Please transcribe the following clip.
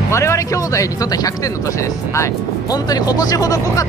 我々兄弟にとっては100点の年です。はい。本当に今年ほど濃かっ